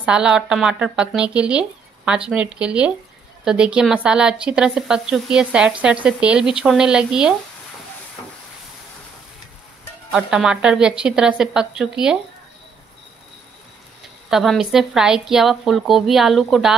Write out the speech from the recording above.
मसाला और टमाटर पकने के लिए 5 मिनट के लिए। तो देखिए मसाला अच्छी तरह से पक चुकी है, साइड साइड से तेल भी छोड़ने लगी है और टमाटर भी अच्छी तरह से पक चुकी है। तब हम इसमें फ्राई किया हुआ फूलगोभी आलू को डाल।